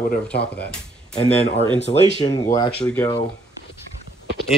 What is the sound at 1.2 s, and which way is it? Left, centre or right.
Speech, centre.